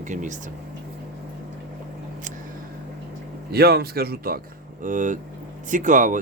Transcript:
Місце. Я вам скажу так. Цікаво.